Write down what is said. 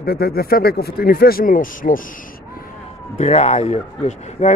De fabric of het universum los draaien. Dus, nee,